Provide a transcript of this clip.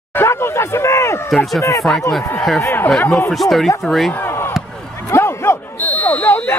37 for Franklin, Milford's 33. No, no, no, no, no.